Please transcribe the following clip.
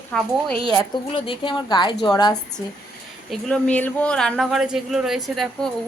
খাবো। এই এতগুলো দেখে আমার গায়ে জ্বর আসছে। এগুলো মেলবো, রান্নাঘরে যেগুলো রয়েছে দেখো।